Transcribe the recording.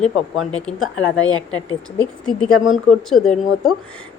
পপকর্নটা কিন্তু আলাদাই একটা টেস্ট। দেখি দিদি কেমন করছে ওদের মতো।